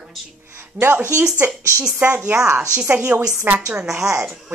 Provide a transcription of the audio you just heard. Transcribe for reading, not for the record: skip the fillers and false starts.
When she... No, he used to, she said, yeah. She said he always smacked her in the head.